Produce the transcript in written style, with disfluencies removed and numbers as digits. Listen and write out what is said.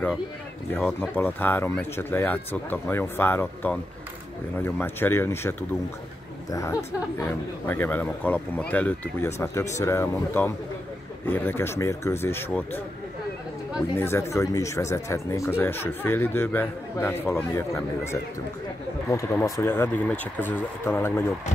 Ugye 6 nap alatt 3 meccset lejátszottak, nagyon fáradtan, ugye nagyon már cserélni se tudunk, tehát én megemelem a kalapomat előttük, ugye ezt már többször elmondtam. Érdekes mérkőzés volt, úgy nézett ki, hogy mi is vezethetnénk az első félidőbe, de hát valamiért nem mi vezettünk. Mondhatom azt, hogy az eddigi meccsek közül talán a legnagyobb.